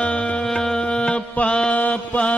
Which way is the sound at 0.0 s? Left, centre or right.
Left.